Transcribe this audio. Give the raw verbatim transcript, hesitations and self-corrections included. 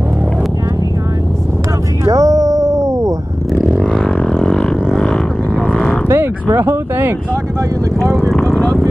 Yeah, hang on. Yo! Thanks, bro. Thanks. Talking about you in the car when we were coming up.